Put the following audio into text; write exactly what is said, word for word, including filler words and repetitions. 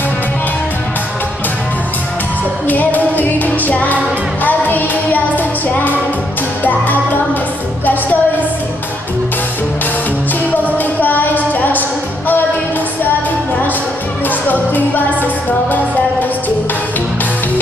Чтоб не был ты печальным, а я случайно, тебя огромная сумка, что есть сил. Чего вздыхаешь тяжко, обиделся бедняжка, ну что ты, Вася, снова загрустил?